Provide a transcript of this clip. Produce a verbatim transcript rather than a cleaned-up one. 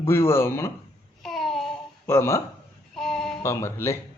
బుయ్యి పోదామా మనం? పోదామా? పోదాం మరి లే.